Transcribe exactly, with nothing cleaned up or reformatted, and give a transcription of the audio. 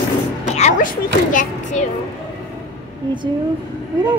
I wish we can get two. You do? We don't.